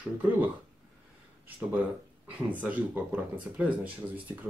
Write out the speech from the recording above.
Чешуекрылых, чтобы за жилку аккуратно цеплять, значит, развести